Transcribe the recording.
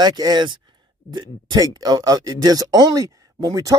Black ass take. There's only, when we talk.